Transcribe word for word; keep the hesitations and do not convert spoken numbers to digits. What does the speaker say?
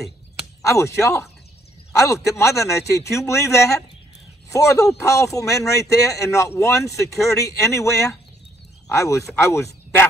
I was shocked. I looked at Mother and I said, "Do you believe that? Four of those powerful men right there and not one security anywhere." I was, I was baffled.